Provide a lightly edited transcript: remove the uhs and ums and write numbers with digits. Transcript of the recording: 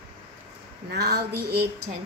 Now the 8:10.